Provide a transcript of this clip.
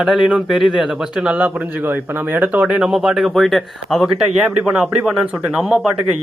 கடலினும் பெரிது. அதை ஃபர்ஸ்ட் நல்லா புரிஞ்சுக்கோ. இப்போ நம்ம எடுத்த உடனே நம்ம பாட்டுக்கு போயிட்டு அவகிட்ட ஏன் இப்படி பண்ண அப்படி பண்ணான்னு சொல்லிட்டு நம்ம பாட்டுக்கு.